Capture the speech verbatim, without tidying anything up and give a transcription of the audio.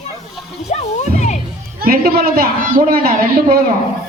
ரெண்டு பழம் தான், மூணு வேண்டாம், ரெண்டு போதும்.